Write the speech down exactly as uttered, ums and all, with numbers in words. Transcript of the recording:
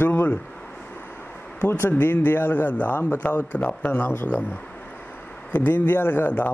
दुर्बल। पूछ दीनदयाल का धाम बताओ तो अपना नाम सुदामा। कि दीनदयाल का धाम।